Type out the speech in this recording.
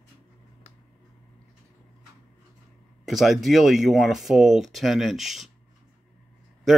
Because ideally you want a full 10-inch. There